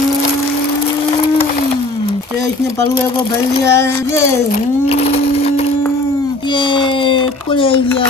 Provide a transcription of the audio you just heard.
ये इसने पलुए को भर लिया है। ये को ले लिया।